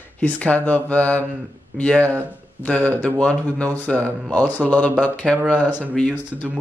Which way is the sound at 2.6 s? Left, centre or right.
Left.